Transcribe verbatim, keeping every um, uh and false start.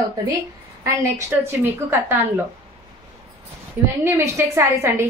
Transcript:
అవుతుంది. And next వచ్చి మీకు కతాన్లో ఇవన్నీ మిస్టేక్ శారీస్ అండి.